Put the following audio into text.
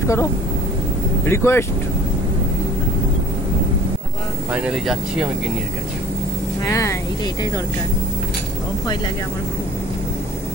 করো request. Finally যাচ্ছি আমি গিন্নির কাছে। হ্যাঁ, এটাই দরকার। ভয় লাগে আমার খুব।